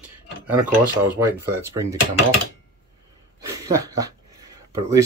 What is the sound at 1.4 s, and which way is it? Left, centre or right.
Speech, centre.